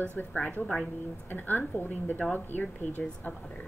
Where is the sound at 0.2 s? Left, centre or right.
Left.